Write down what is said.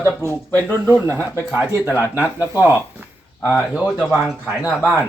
จะปลูกเป็นรุ่นๆนะฮะไปขายที่ตลาดนัด แล้วก็ เฮียโอจะวางขายหน้าบ้าน